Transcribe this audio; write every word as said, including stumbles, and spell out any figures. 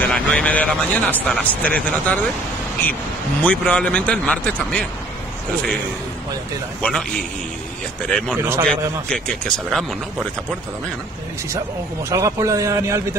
De las nueve y media de la mañana hasta las tres de la tarde y muy probablemente el martes también. Sí. Vaya tela, ¿eh? Bueno, y, y esperemos, ¿no? Que, Que no se alargue más. que, que, que salgamos, ¿no? Por esta puerta también, ¿no? Y si sal- o como salgas por la de Dani Alves.